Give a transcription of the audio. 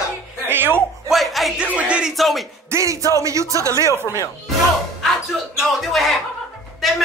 You? Wait, hey, this what Diddy told me. Diddy told me you took a live from him. No, I took, no, this what happened. That